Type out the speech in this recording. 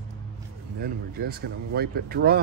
And then we're just gonna wipe it dry.